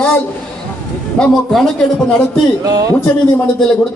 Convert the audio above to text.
நம்ம கணக்கெடுப்பு நடத்தி உச்ச நீதிமன்றத்தில் கொடுத்து.